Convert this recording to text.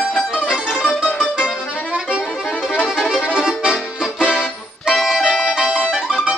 (no speech)